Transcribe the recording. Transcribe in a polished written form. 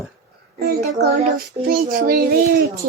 And the God of peace will be with you.